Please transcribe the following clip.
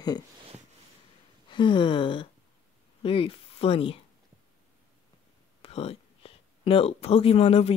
Very funny. Punch. No, Pokemon over.